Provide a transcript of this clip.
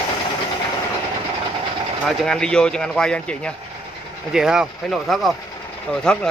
Chừng anh đi vô, chừng anh quay cho anh chị nha. Anh chị thấy không? Thấy nội thất không? Nội thất.